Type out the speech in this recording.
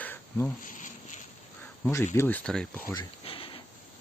Ну, може, і білий старий похожий.